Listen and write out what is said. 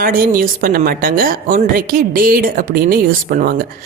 ஆடேன்னு use பண்ண மாட்டாங்க, ஒன்றைக்கு dad அப்படின்னு யூஸ் பண்ணுவாங்க.